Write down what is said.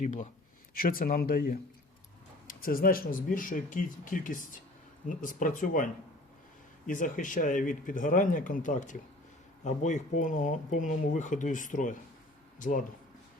Срібла. Що це нам дає? Це значно збільшує кількість спрацювань і захищає від підгорання контактів або їх повному виходу із строю, з ладу.